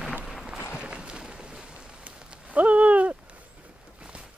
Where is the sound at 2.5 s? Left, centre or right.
Right.